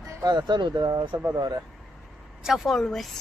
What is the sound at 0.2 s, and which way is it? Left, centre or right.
Speech, right.